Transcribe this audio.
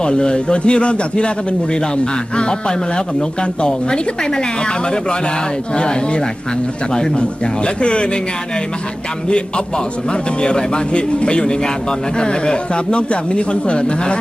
ก่อนเลย โดยที่เริ่มจากที่แรกก็เป็นบุรีรัมย์ออฟไปมาแล้วกับน้องก้านตอง อ๋อนี่คือไปมาแล้ว เอาไปมาเรียบร้อยแล้ว ใช่ มีหลายครั้งครับจัดขึ้นยาว และคือในงานไอ้มหกรรมที่ออฟบอกส่วนมากมันจะมีอะไรบ้างที่ไปอยู่ในงานตอนนั้นจำได้ไหมเอ่ย ครับนอกจากมินิคอนเสิร์ตนะฮะ